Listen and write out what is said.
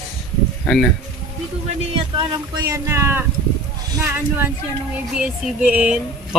Ano? Hindi ko ba niya to alam ko yan na naanuan siya ng ABS-CBN.